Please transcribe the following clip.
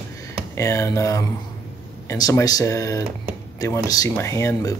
And somebody said they wanted to see my hand move.